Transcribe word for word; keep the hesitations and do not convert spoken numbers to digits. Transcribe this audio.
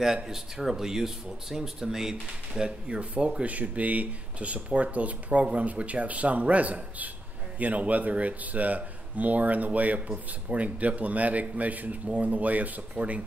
That is terribly useful. It seems to me that your focus should be to support those programs which have some resonance, you know, whether it's uh, more in the way of supporting diplomatic missions, more in the way of supporting.